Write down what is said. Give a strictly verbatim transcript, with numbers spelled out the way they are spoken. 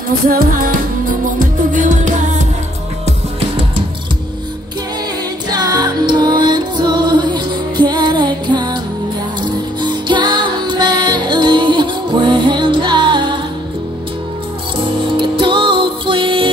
No se va en el momento que vuelva, que ya no estoy, quiere cambiar. Ya me di cuenta que tú fuiste.